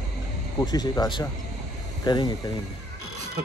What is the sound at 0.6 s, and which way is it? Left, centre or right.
Speech, centre.